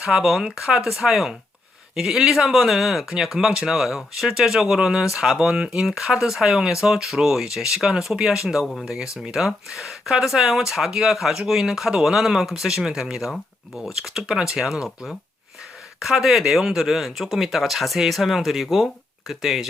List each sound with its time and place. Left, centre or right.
0.0 s speech: centre
14.8 s speech: centre